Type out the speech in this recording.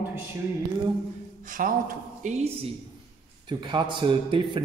To show you how to easy to cut different.